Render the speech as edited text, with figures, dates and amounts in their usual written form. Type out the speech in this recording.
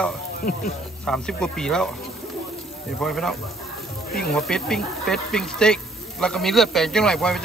30 กว่าปีแล้ว นี่พ่อแม่พี่น้อง ปิ้งหัวเป็ด ปิ้งเป็ด ปิ้งสเต็ก แล้วก็มีเลือดแปลงจังหน่อยพ่อแม่